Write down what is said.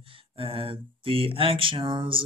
The actions.